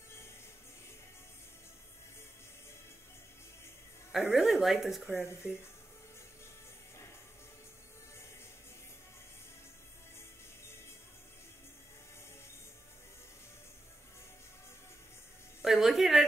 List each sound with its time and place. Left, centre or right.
4.1 s speech: centre
5.2 s speech: left
15.6 s a sound: centre